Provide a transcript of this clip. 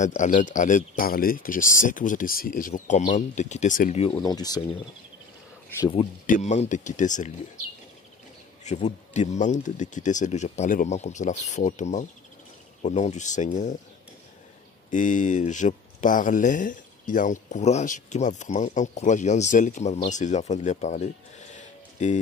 À leur parler, que je sais que vous êtes ici et je vous commande de quitter ces lieux au nom du Seigneur. Je vous demande de quitter ces lieux. Je vous demande de quitter ces lieux. Je parlais vraiment comme cela fortement au nom du Seigneur. Et je parlais, il y a un courage qui m'a vraiment, un courage, il y a un zèle qui m'a vraiment saisi afin de leur parler. Et